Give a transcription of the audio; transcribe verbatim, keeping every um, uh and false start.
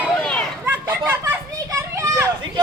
रक्त तपासणी करूया.